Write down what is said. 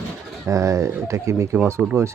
এটা কি Mickey mouse উঠবো?